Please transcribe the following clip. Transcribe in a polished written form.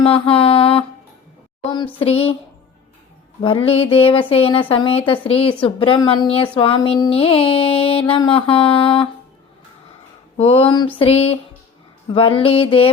నమః. ఓం శ్రీ వల్లీ దేవసేన సమేత శ్రీ సుబ్రహ్మణ్య స్వామిన్యే నమః. ఓం శ్రీ వల్లీ.